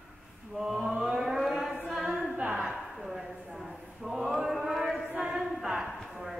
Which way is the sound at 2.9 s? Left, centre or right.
Centre.